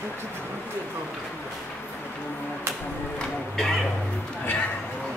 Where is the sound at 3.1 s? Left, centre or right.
Centre.